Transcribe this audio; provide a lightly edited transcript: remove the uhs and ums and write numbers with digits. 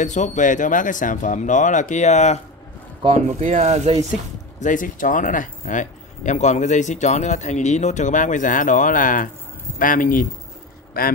Bên shop về cho bác cái sản phẩm đó là cái còn một cái dây xích chó nữa này. Đấy, em còn một cái dây xích chó nữa, thanh lý nốt cho các bác với giá đó là 30.000.